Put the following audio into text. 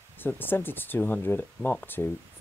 So the 70-200 Mark II.